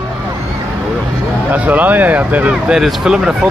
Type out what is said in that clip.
Dat is wel aan, ja. Tijdens filmen een foto.